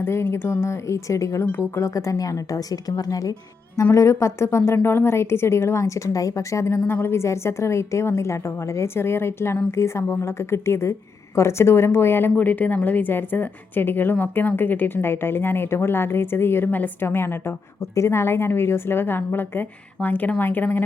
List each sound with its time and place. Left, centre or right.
0.0 s a woman's voice: left
3.9 s a woman's voice: left
7.2 s a woman's voice: left